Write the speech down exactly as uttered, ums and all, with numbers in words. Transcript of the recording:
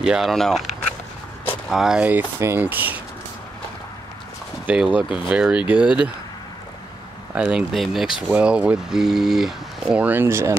Yeah, I don't know. I think they look very good. I think they mix well with the orange and